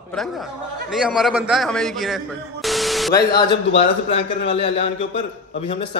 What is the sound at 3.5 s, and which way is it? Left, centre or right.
A man's voice, centre.